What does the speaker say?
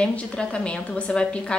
Creme de tratamento, você vai aplicar.